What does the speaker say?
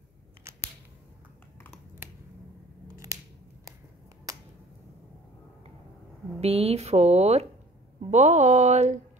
B for ball.